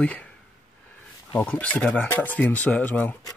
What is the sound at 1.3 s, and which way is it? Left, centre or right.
Speech, left.